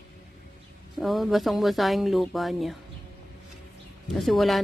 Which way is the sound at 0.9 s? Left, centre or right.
Centre.